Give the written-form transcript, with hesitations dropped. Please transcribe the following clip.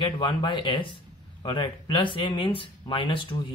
Get 1 by s, alright, plus a means minus 2 here.